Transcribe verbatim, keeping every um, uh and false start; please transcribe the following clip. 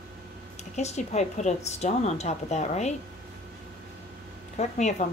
I guess you'd probably put a stone on top of that, right? Correct me if I'm